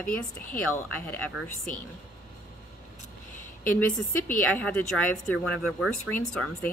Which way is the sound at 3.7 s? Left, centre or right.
Centre.